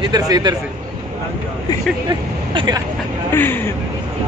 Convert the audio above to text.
इधर से, इधर से।